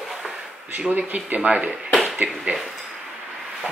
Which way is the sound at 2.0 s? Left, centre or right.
Right.